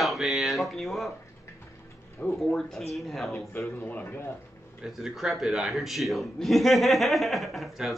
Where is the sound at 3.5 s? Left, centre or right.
Left.